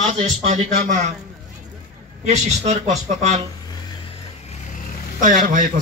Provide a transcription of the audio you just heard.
आज यस पालिकामा यस स्तरको अस्पताल तयार भएको।